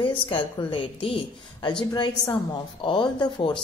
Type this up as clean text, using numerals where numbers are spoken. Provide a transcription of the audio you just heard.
Always calculate the algebraic sum of all the four.